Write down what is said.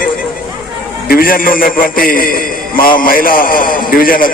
డివిజన్లో ఉన్నటువంటి మా మహిళా డివిజన్.